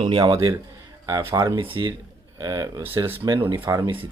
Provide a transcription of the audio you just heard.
উনি আমাদের ফার্মেসির সেলসম্যান, উনি ফার্মেসি।